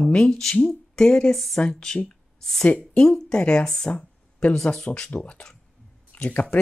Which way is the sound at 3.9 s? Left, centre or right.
Left.